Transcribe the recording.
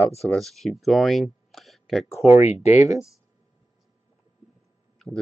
So let's keep going. Got Corey Davis.